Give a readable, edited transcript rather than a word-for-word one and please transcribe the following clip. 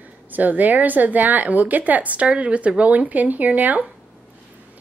So there's that, and we'll get that started with the rolling pin here now.